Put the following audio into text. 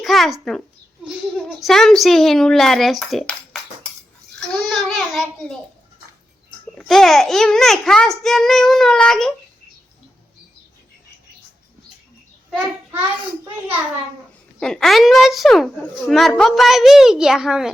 ખાસ તું સમસી હીન ઉલા રેસ્તે. તે એમ નહીં, ખાસ તે નહીં ઊનો લાગે. અને આન વાત શું, મારા પપ્પા બી ગયા સામે.